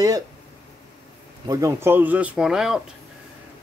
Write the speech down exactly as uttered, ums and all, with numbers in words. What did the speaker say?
It. We're gonna close this one out.